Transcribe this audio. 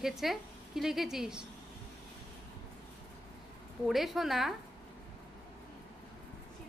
লিখেছে, কি লিখেছিস? পড়ে শোনা।